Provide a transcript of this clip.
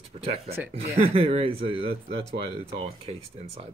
To protect that. Yeah. Right. So that's why it's all encased inside.